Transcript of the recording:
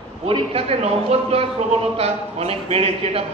পরীক্ষাতে নম্বর দেওয়ার প্রবণতা অনেক বেড়েছে, এটা।